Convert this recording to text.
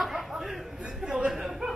全然わかんない。